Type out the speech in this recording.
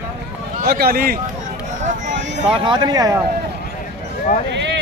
ओ काली साथ नहीं आया।